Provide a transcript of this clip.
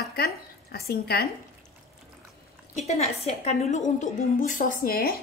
Akan asingkan. Kita nak siapkan dulu untuk bumbu sosnya.